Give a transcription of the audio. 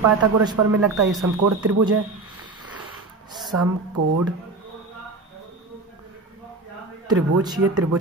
Pythagoras प्रमेय लगता है, ये समकोण त्रिभुज है, समकोण त्रिभुज, ये त्रिभुज।